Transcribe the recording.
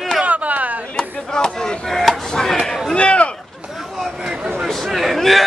Нет! Нет!